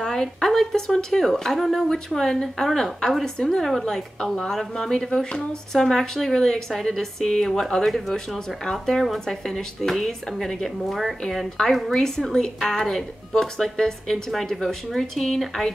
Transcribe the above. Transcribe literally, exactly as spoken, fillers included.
I like this one too. I don't know which one, I don't know. I would assume that I would like a lot of mommy devotionals. So I'm actually really excited to see what other devotionals are out there. Once I finish these, I'm gonna get more. And I recently added books like this into my devotion routine. I